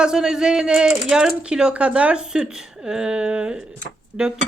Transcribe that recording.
Sonra üzerine yarım kilo kadar süt döktük.